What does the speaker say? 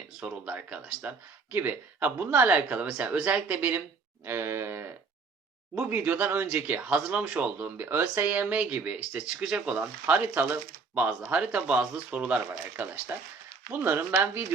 Soruldu arkadaşlar gibi. Ha, bununla alakalı mesela özellikle benim bu videodan önceki hazırlamış olduğum bir ÖSYM gibi işte çıkacak olan harita bazlı sorular var arkadaşlar. Bunların ben video